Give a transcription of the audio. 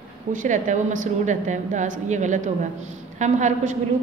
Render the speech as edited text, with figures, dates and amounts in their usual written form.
खुश रहता है, वो मसरूर रहता है, उदास, ये गलत होगा। हम हर खुश गुलू।